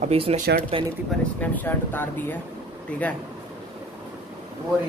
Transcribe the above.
अभी इसने शर्ट पहनी थी पर इसने अब शर्ट उतार दी है, ठीक है। वो।